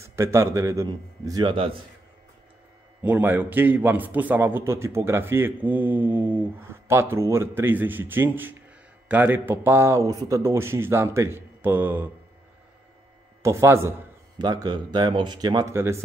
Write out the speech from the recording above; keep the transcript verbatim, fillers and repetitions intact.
Petardele din ziua de azi. Mult mai ok. V-am spus, am avut o tipografie cu patru ori treizeci și cinci care păpa o sută douăzeci și cinci de amperi pe, pe fază. Dacă de-aia m-au și chemat că le